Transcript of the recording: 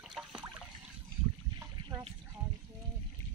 ମାଛ ଖାଇବାକୁ।